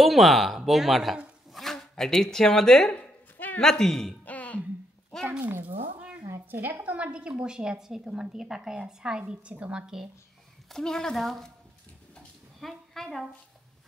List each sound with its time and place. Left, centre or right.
0.0 s speech: centre
3.0 s a sound: left
3.6 s a woman's voice: centre
4.2 s music: left
5.4 s a sound: right
6.5 s a woman's voice: right; by 10.0 s centre
10.7 s a woman's voice: centre
12.5 s a woman's voice: centre